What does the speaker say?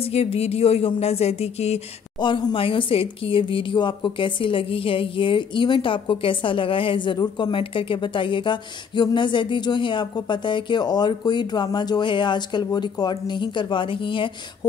ये वीडियो युमना ज़ैदी की और हुमायूं सईद की ये वीडियो आपको कैसी लगी है, ये इवेंट आपको कैसा लगा है, ज़रूर कमेंट करके बताइएगा। युमना ज़ैदी जो है आपको पता है कि और कोई ड्रामा जो है आजकल वो रिकॉर्ड नहीं करवा रही हैं।